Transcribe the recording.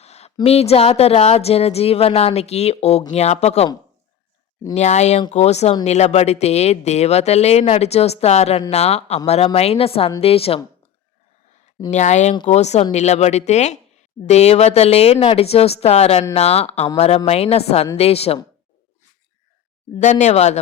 మీ జాతర జనజీవనానికి ఓ జ్ఞాపకం. న్యాయం కోసం నిలబడితే దేవతలే నడిచొస్తారన్న అమరమైన సందేశం. న్యాయం కోసం నిలబడితే దేవతలే నడిచొస్తారన్న అమరమైన సందేశం. ధన్యవాదం.